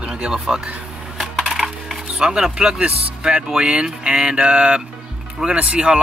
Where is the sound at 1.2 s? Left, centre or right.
Centre.